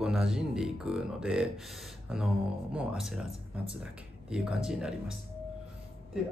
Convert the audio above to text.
馴染んでいくので、もう焦らず待つだけっていう感じになります。で、